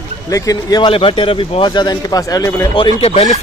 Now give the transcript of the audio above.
लेकिन ये वाले बटेर अभी बहुत ज़्यादा इनके पास अवेलेबल है और इनके बेनिफिट।